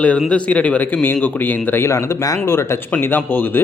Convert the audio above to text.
இருந்து சீரடி வரைக்கும் இயங்கக்கூடிய இந்த ரயிலானது பெங்களூரை டச் பண்ணி தான் போகுது.